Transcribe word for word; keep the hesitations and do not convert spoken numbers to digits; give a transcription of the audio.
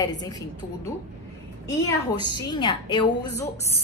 Enfim, tudo. E a roxinha eu uso.